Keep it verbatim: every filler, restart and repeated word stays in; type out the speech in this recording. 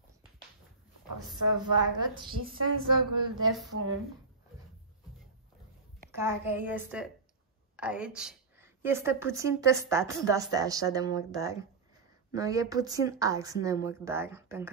O să vă arăt și senzorul de fum, care este aici. Este puțin testat, de asta e așa de murdar. Nu, e puțin ars, nu e murdar, pentru că